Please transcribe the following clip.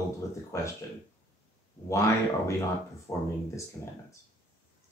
With the question, why are we not performing this commandment?